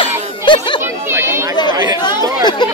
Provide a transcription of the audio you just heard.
Like Black Friday.